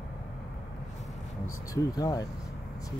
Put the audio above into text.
It was too tight.